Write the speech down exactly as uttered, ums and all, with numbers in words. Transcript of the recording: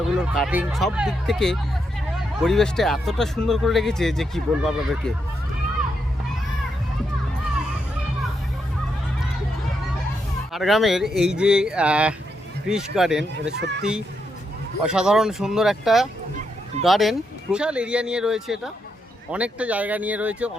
গুলোর কাটিং সব দিক থেকে পরিবেশটা এতটা সুন্দর করে রেখেছে যে কি বলবো আপনাদেরকে। ঝাড়গ্রামের এই যে কৃষ গার্ডেন, এটা সত্যিই অসাধারণ সুন্দর একটা গার্ডেন। বিশাল এরিয়া নিয়ে রয়েছে এটা, অনেকটা জায়গা নিয়ে রয়েছে।